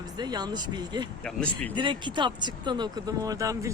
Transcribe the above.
Bize yanlış bilgi. Yanlış bilgi. Direkt kitapçıktan okudum, oradan.